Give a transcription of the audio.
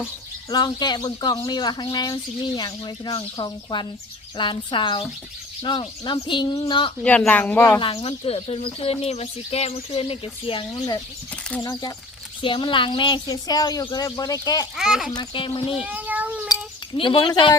ลองแกะเบิ่งกล่องนี่ว่าข้างในมันสิมีหยังพ่อแม่พี่น้องของขวัญหลานสาวน้องน้ำพิงเนาะ ย้อนหลังบ่ ย้อนหลังมันเกิดเพิ่นเมื่อคืนนี่ว่าสิแกะเมื่อคืนนี่ก็เสียงมันแบบนี่น้องจับเสียงมันหลังแน่เสียเซลอยู่ก็เลยบ่ได้แกะเลยสิมาแกะมื้อนี้ นี่ เดี๋ยวเบิ่ง แกะ สบาย